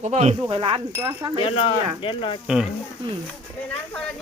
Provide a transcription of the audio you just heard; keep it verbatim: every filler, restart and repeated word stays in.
ก็บอกให้ลูกให้หลานตัวฟัง เดี๋ยวรอเดี๋ยวรอ อืม อืม